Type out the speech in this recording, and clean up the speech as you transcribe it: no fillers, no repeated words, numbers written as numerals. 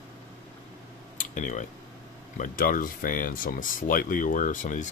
Anyway, my daughter's a fan, so I'm slightly aware of some of these.